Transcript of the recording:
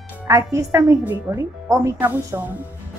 Aquí está mi rívoli o mi cabuchón.